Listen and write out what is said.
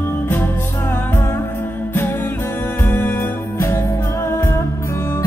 Time to live without.